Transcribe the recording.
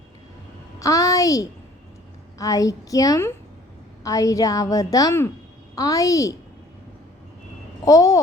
I, ഐക്യം, Airavatam, I. O.